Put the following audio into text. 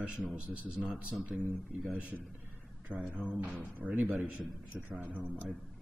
Professionals. This is not something you guys should try at home, or anybody should try at home. I